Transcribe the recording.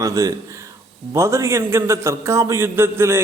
பத்ர் என்கின்ற தற்காப்பு யுத்தத்திலே.